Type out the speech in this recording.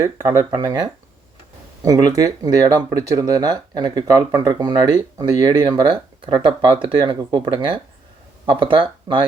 Contact பண்ணுங்கள். உங்களுக்கு இந்த இடம் பிடிச்சிருந்ததுன்னா எனக்கு கால் பண்ணுறதுக்கு முன்னாடி அந்த ஏடி நம்பரை கரெக்டாக பார்த்துட்டு எனக்கு கூப்பிடுங்க. அப்போ தான் நான்.